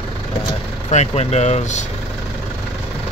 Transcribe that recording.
Frank windows.